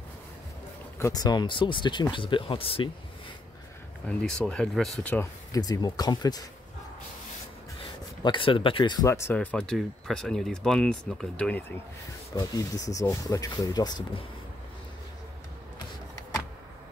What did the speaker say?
Got some silver stitching, which is a bit hard to see, and these sort of headrests, which gives you more comfort. Like I said, the battery is flat, so if I do press any of these buttons, it's not going to do anything. But this is all electrically adjustable.